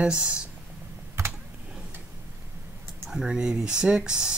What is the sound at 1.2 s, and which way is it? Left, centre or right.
Typing, right.